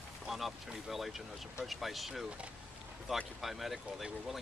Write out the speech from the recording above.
On Opportunity Village, and was approached by Sue with Occupy Medical. They were willing